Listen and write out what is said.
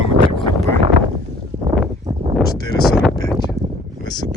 Метрів ходьби. 4,45. Висота.